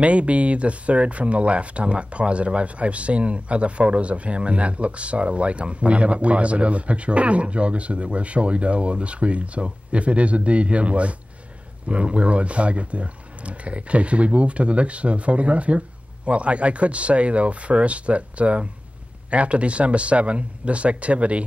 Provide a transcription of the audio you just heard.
Maybe the third from the left. I'm not positive. I've seen other photos of him, and that looks sort of like him. We have another picture of Mr. Jorgensen that we're showing now on the screen. So if it is indeed him, we're on target there. Okay. Okay, can we move to the next photograph here? Well, I could say, though, first that after December 7, this activity